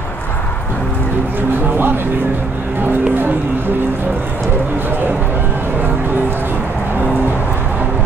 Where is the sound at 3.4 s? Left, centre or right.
Right.